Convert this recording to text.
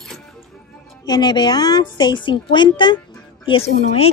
NBA 6.50 y es 1X.